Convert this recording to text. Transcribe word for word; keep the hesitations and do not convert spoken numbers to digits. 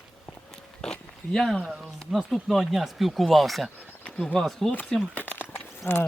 Я наступного дня спілкувався, спілкувався з хлопцем.